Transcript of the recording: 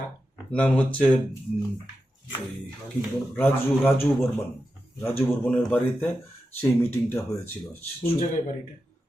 নাম হচ্ছে রাজু বর্মন। রাজু বর্মনের বাড়িতে সেই মিটিংটা হয়েছিল। কোন জায়গায় বাড়িটা?